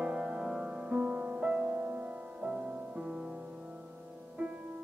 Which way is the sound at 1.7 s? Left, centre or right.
Right.